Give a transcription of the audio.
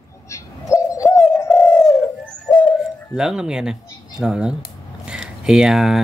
Lớn lắm nghe nè, rồi lớn. Thì.